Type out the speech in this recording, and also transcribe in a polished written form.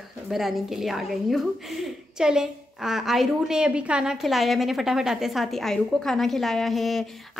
बनाने के लिए आ गई हूँ। चलें, आयरू ने अभी खाना खिलाया, मैंने फटाफट आते साथ ही आयरू को खाना खिलाया है।